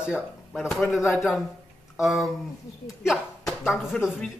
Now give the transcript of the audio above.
Ihr meine Freunde seid dann. Ja, danke für das Video.